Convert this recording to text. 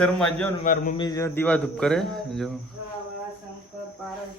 ઘરમાં જો ને મારી મમ્મી જો દીવા ધૂપ કરે જો. શંકર.